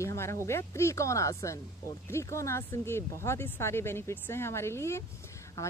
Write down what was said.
ये हमारा हो गया त्रिकोणासन। और त्रिकोणासन के बहुत ही सारे बेनिफिट्स हैं हमारे लिए। हमारी।